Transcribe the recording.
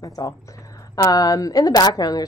That's all. In the background, there's